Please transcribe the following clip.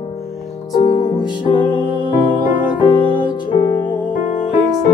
To share the joys.